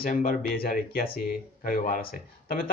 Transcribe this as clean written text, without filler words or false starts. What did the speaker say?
December 2081 એ કયો વાર હશે? તમે.